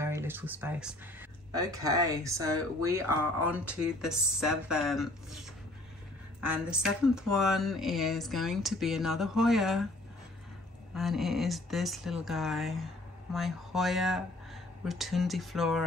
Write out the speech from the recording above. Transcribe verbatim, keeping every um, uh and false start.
Very little space. Okay, so we are on to the seventh. And the seventh one is going to be another Hoya. And it is this little guy, my Hoya rotundiflora.